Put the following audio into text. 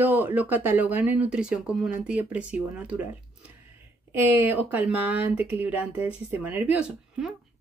Lo catalogan en nutrición como un antidepresivo natural o calmante, equilibrante del sistema nervioso, ¿no?